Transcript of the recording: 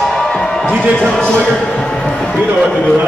DJ Tom Sawyer, you know what to do.